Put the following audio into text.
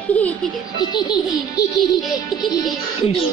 Che.